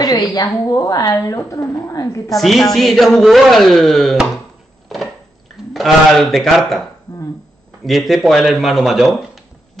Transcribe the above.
Pero ella jugó al otro, ¿no? Al que estaba Sí, ella jugó al de carta. Y este, pues, es el hermano mayor.